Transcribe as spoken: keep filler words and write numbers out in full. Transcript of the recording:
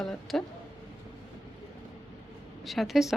কালারটা সাথে।